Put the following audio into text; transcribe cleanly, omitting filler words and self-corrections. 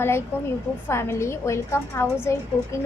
আলাইকুম YouTube family, welcome house cooking.